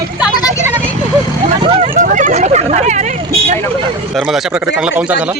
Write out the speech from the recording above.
तर मग अशा प्रकारे चांगला पाहुणचार झाला.